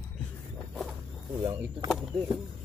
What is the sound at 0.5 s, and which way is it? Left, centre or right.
Walk, centre.